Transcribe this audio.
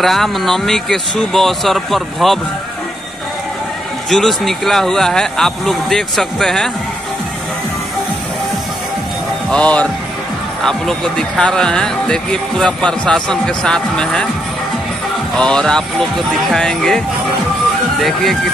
रामनवमी के शुभ अवसर पर भव्य जुलूस निकला हुआ है, आप लोग देख सकते हैं और आप लोग को दिखा रहे हैं। देखिए पूरा प्रशासन के साथ में है और आप लोग को दिखाएंगे। देखिए कि।